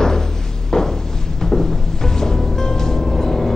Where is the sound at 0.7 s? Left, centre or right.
Left.